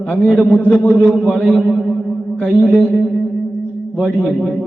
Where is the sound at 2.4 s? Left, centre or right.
Centre.